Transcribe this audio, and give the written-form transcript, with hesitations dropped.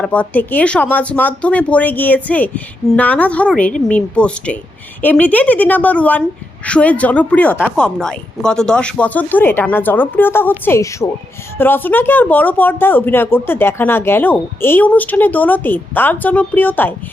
তারপর থেকে সমাজ মাধ্যমে ভরে গিয়েছে নানা ধরনের মিম পোস্টে। এমনিতেই দিদি নাম্বার ওয়ান শোয়ের জনপ্রিয়তা কম নয়। গত 10 বছর ধরে টানা জনপ্রিয়তা হচ্ছে এই শোর। রচনাকে আর বড় পর্দায় অভিনয় করতে দেখা না গেলেও এই অনুষ্ঠানের দৌলতে তার জনপ্রিয়তায়।